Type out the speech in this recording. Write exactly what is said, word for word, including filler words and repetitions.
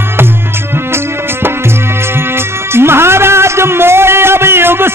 महाराज मोय अब युग।